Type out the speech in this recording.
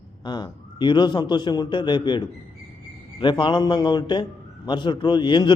ఈరోజు సంతోషంగా ఉంటే రేపు ఏడుపు, రేపు ఆనందంగా ఉంటే మరుసటి రోజు ఏం.